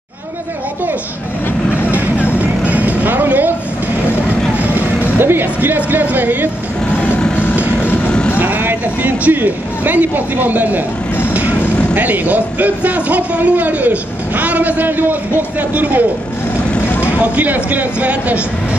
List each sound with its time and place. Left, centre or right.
2.0 s vehicle: left
2.3 s vehicle: right
5.2 s music: right
5.8 s a man's voice: right
7.8 s vehicle: left
8.4 s speech: right
11.9 s a man's voice: right
17.2 s a man's voice: right